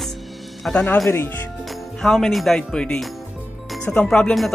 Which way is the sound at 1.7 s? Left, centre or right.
Centre.